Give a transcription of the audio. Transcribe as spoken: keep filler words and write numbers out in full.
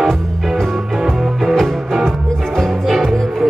It's fitting with.